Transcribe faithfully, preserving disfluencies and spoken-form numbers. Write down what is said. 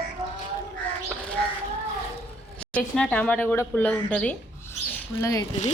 చేసిన టమాటా కూడా పుల్లగా ఉంటుంది, పుల్లగా అవుతుంది.